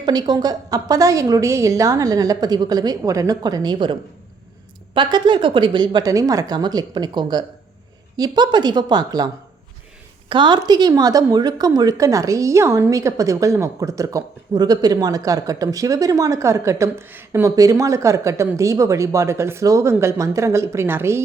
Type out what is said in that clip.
பண்ணிக்கோங்க. அப்போ தான் எங்களுடைய எல்லா நல்ல நல்ல பதிவுகளுமே உடனுக்குடனே வரும். பக்கத்தில் இருக்கக்கூடிய பெல் பட்டனை மறக்காமல் கிளிக் பண்ணிக்கோங்க. இப்போ பதிவை பார்க்கலாம். கார்த்திகை மாதம் முழுக்க முழுக்க நிறைய ஆன்மீக பதிவுகள் நம்ம கொடுத்துருக்கோம். முருகப்பெருமானுக்காக இருக்கட்டும், சிவபெருமானுக்காக இருக்கட்டும், நம்ம பெருமாளுக்காக இருக்கட்டும், தீப வழிபாடுகள், ஸ்லோகங்கள், மந்திரங்கள் இப்படி நிறைய.